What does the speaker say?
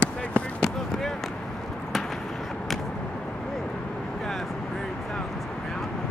Take pictures up there. You guys are very talented, man.